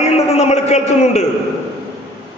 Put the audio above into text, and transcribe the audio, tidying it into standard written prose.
നമ്മൾ കേൾക്കുന്നുണ്ട്.